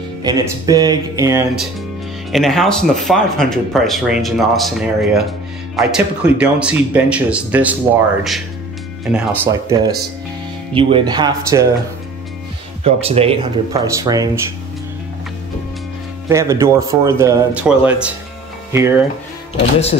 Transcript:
And it's big, and in a house in the 500 price range in the Austin area, I typically don't see benches this large in a house like this. You would have to go up to the 800 price range. They have a door for the toilet here, and this is